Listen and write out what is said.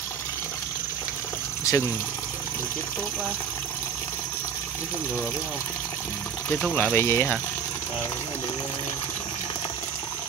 Sưng. Bị chích thuốc á. Chích thuốc ngừa biết không? Chích thuốc lại bị gì hả? Ờ, nó bị.